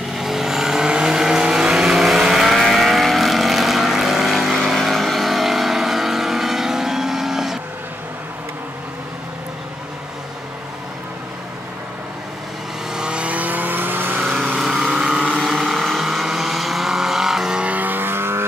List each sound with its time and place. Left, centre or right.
0.1 s vehicle: centre
12.9 s vehicle: centre
14.4 s vehicle: centre; by 18.4 s right